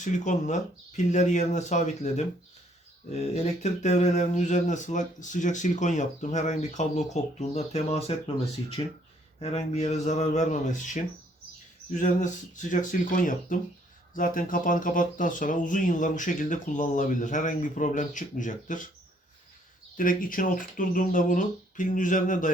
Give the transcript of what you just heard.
Silikonla pilleri yerine sabitledim. Elektrik devrelerinin üzerine sıcak silikon yaptım. Herhangi bir kablo koptuğunda temas etmemesi için, herhangi bir yere zarar vermemesi için üzerine sıcak silikon yaptım. Zaten kapağını kapattıktan sonra uzun yıllar bu şekilde kullanılabilir. Herhangi bir problem çıkmayacaktır. Direkt içine oturtturduğumda bunu pilin üzerine